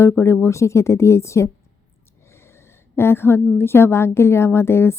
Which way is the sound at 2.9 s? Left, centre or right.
Left.